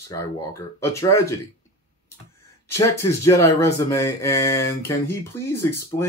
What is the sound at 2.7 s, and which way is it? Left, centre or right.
Speech, centre.